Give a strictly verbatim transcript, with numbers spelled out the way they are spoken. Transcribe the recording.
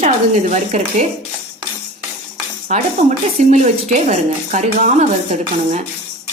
ஆகுங்க இது வறுக்கிறதுக்கு. அடுப்பை மட்டும் சிம்மில் வச்சுட்டே வருங்க, கருகாம வறுத்தெடுக்கணுங்க.